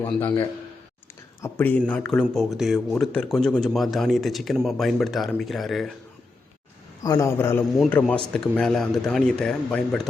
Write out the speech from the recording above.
வந்தாங்க. அப்படி நாட்களும் போகுது. ஒருத்தர் கொஞ்சம் கொஞ்சமாக தானியத்தை சிக்கனமாக பயன்படுத்த ஆரம்பிக்கிறாரு. ஆனால் அவரால் 3.5 மாதத்துக்கு மேலே அந்த தானியத்தை பயன்படுத்த